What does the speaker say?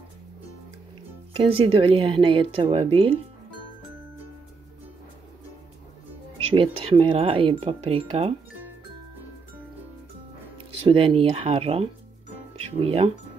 كنزيدو عليها هنايا التوابل، شوية تحميره اي بابريكا، سودانيه حارة شوية.